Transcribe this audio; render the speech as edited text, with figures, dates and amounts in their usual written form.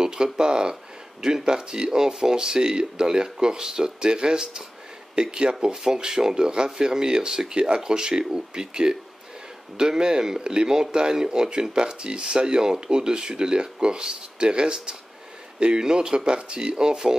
D'autre part, d'une partie enfoncée dans l'écorce terrestre et qui a pour fonction de raffermir ce qui est accroché au piquet. De même, les montagnes ont une partie saillante au-dessus de l'écorce terrestre et une autre partie enfoncée.